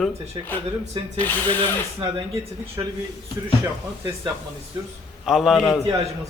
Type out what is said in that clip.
Teşekkür ederim. Senin tecrübelerini istinaden getirdik. Şöyle bir sürüş yapmanı, test yapmanı istiyoruz. Ne Allah razı olsun. ihtiyacımız